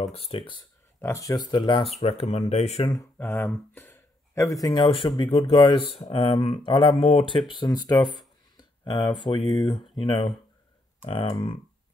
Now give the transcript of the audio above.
Sticks. That's just the last recommendation. Everything else should be good, guys. I'll have more tips and stuff for you, you know.